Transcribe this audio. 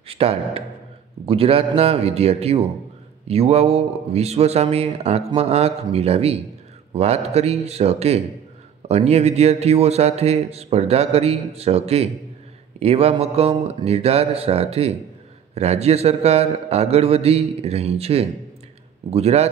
Start. ગુજરાતના વિદ્યાર્થીઓ, યુવાઓ વિશ્વ સામે આંખમાં આંખ મિલાવી વાત કરી શકે, અન્ય વિદ્યાર્થીઓ સાથે સ્પર્ધા કરી શકે એવા મક્કમ નિર્ધાર સાથે રાજ્ય સરકાર આગળ વધી રહી છે. ગુજરાત.